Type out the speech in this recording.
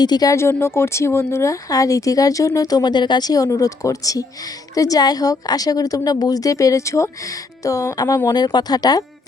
ঋতিকার জন্য করছি বন্ধুরা, আর ঋতিকার জন্য তোমাদের কাছে অনুরোধ করছি। তো যাই হোক, আশা করি তোমরা বুঝতে পেরেছো তো আমার মনের কথাটা।